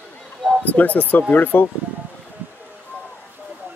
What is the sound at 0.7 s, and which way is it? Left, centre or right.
Speech, left.